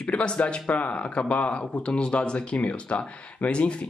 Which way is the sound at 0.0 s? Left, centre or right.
Left.